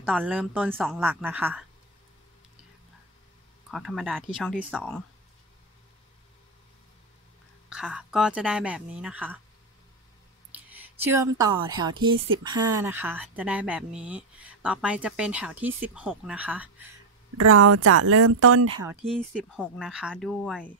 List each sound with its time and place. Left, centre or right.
0.0 s speech: centre
3.7 s speech: centre
7.7 s speech: centre
10.5 s a sound: centre
11.7 s a woman's voice: centre
17.4 s speech: right
19.0 s speech: centre